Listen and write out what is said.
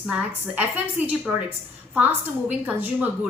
Snacks, FMCG products, fast moving consumer goods.